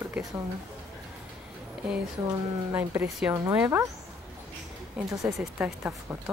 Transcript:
Porque es una impresión nueva. Entonces está esta foto.